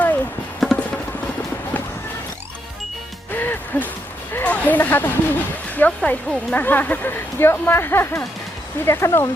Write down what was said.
ย นี่นะคะ ตอนนี้ยกใส่ถุงนะคะ เยอะมาก มีแต่ขนม